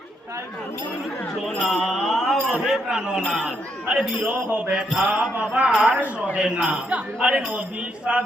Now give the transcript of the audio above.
তাই ভুল বুঝো না ওহে প্রাণনাথ, আরে বিরহ ব্যথা বাবা আর সহে না, আরে নদী।